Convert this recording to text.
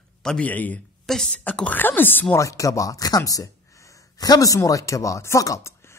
طبيعية، بس اكو خمس مركبات، خمس مركبات فقط.